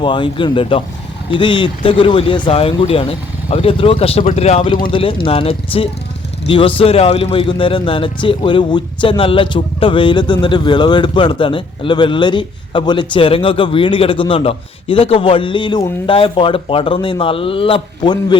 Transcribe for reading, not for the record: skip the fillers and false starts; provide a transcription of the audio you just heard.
വാങ്ങിക്കുന്നുണ്ട് കേട്ടോ. ഇത് ഇത്തക്കൊരു വലിയ സഹായം കൂടിയാണ്. അവർ എത്രയോ കഷ്ടപ്പെട്ട് രാവിലെ മുതൽ നനച്ച് ദിവസവും രാവിലെ വൈകുന്നേരം നനച്ച് ഒരു ഉച്ച നല്ല ചുട്ട വെയിലത്ത് നിന്നിട്ട് വിളവെടുപ്പ് നടത്താണ്. നല്ല വെള്ളരി അതുപോലെ ചിരങ്ങൊക്കെ വീണ് കിടക്കുന്നുണ്ടോ. ഇതൊക്കെ വള്ളിയിൽ ഉണ്ടായ പാട് പടർന്ന് നല്ല പൊൻ.